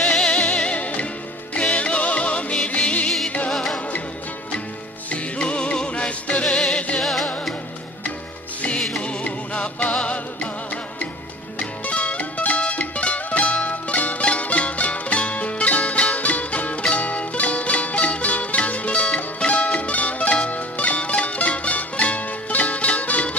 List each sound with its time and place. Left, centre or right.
0.0 s music: left
3.5 s music: centre
5.1 s music: left
7.0 s music: centre
9.0 s music: left